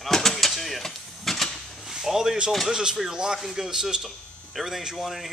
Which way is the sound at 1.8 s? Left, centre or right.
Centre.